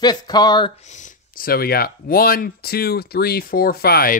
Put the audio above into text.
Fifth car. So we got 1, 2, 3, 4, 5.